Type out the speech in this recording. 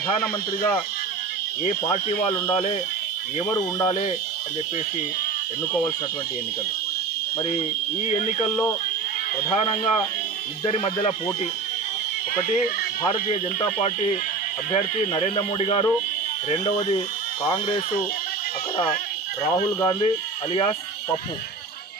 ప్రధానమంత్రిగా ఏ పార్టీ వాళ్ళు ఉండాలి, ఎవరు ఉండాలి అని చెప్పేసి ఎన్నుకోవాల్సినటువంటి ఎన్నికలు. మరి ఈ ఎన్నికల్లో ప్రధానంగా ఇద్దరి మధ్యలో పోటీ. ఒకటి భారతీయ జనతా పార్టీ అభ్యర్థి నరేంద్ర మోడీ గారు, రెండవది కాంగ్రెసు అక్కడ రాహుల్ గాంధీ అలియాస్ పప్పు.